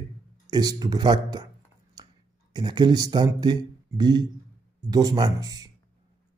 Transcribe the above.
estupefacta. En aquel instante vi dos manos.